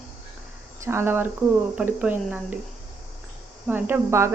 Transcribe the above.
చాలా వరకు పడిపోయిందండి. అంటే బాగా.